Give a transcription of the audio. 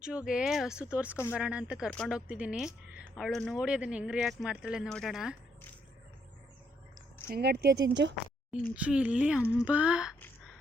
ಚಿಂಚುಗೆ ಹಸು ತೋರಿಸ್ಕೊಂಬರೋಣ ಅಂತ ಕರ್ಕೊಂಡು ಹೋಗ್ತಿದ್ದೀನಿ. ಅವಳು ನೋಡಿ ಅದನ್ನು ಹೆಂಗೆ ರಿಯಾಕ್ಟ್ ಮಾಡ್ತಾಳೆ ನೋಡೋಣ. ಹೆಂಗಾಡ್ತೀಯ ಚಿಂಚು? ಚಿಂಚು ಇಲ್ಲಿ ಅಂಬ.